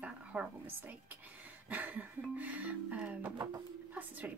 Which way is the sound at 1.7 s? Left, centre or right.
Right.